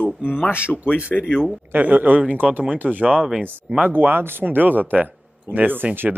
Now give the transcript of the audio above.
machucou e feriu. Eu encontro muitos jovens magoados com Deus até, nesse sentido.